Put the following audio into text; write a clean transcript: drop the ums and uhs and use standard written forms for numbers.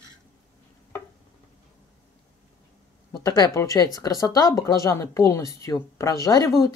Вот такая получается красота. Баклажаны полностью прожариваются.